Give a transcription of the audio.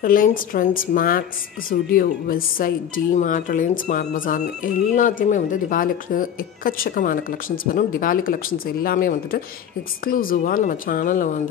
Reliance Trends, Max, Zudio, Westside, DMart, Reliance Smart Bazaar எல்லாத்தையுமே வந்து திவாலிக்கு எக்கச்சக்கமான கலெக்ஷன்ஸ் வரும். திவாலி கலெக்ஷன்ஸ் எல்லாமே வந்துட்டு எக்ஸ்க்ளூசிவாக நம்ம சேனலில் வந்து.